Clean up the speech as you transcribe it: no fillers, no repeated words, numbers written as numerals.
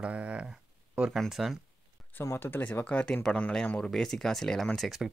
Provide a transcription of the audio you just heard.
ஒரு concern. So மொத்தத்தில் சிவகார்த்திகேயன் படம்னாலே நம்ம ஒரு பேசிக்காக சில எலமெண்ட்ஸ் எக்ஸ்பெக்ட்.